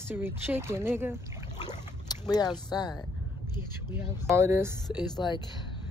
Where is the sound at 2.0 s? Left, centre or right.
Centre.